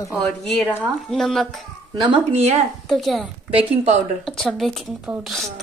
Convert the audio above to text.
और ये रहा नमक। नमक नहीं है तो क्या है? Baking powder. अच्छा, बेकिंग पाउडर।